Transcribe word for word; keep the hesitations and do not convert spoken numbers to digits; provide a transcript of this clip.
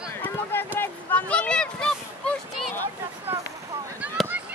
Ja mogę grać z wami? Co mnie znów puścić?